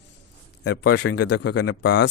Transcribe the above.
এরপর সংখ্যা দেখো এখানে 5।